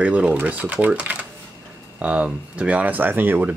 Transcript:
Very little wrist support. To be honest, I think it would have